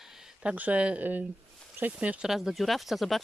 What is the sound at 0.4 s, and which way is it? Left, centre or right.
Speech, right.